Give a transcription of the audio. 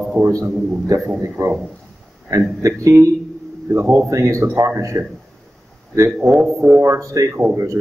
Tourism will definitely grow. And the key to the whole thing is the partnership. All four stakeholders.